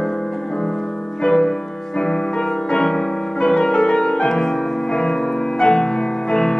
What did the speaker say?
(no speech)